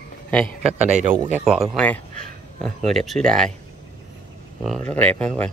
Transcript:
Đây, rất là đầy đủ các loại hoa. Người đẹp xứ Đài. Rất đẹp ha các bạn.